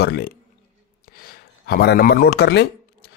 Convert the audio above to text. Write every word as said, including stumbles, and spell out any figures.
कर लें। हमारा नंबर नोट कर लें।